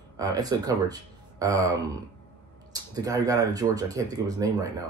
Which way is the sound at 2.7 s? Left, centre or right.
Centre.